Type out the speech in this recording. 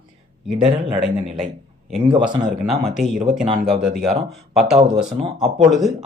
இடறல் அடைந்த நிலை. எங்கே வசனம் இருக்குன்னா மத்தேயு 24வது அதிகாரம் 10வது வசனம். அப்பொழுது